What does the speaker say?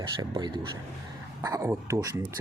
Ще байдуже. А от то ж, ну це.